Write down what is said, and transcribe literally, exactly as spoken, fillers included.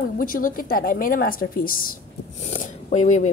Would you look at that? I made a masterpiece. Wait, wait, wait.